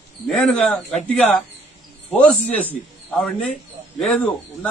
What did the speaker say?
నేను గట్టిగా ఫోర్స్ చేసి ఆవిడ్ని లేదు.